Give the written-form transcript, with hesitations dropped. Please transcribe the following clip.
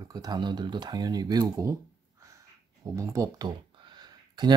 그 단어들도 당연히 외우고 뭐 문법도 그냥.